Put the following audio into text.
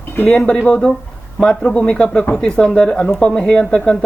ಇಲ್ಲಿ ಏನು ಬರಿಬಹುದು? ಮಾತೃಭೂಮಿಕಾ ಪ್ರಕೃತಿ ಸೌಂದರ್ಯ ಅನುಪಮ ಹೇ ಅಂತಕ್ಕಂಥ.